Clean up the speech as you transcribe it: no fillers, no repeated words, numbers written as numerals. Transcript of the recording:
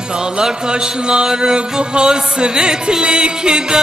Dağlar taşlar bu hasretlikten.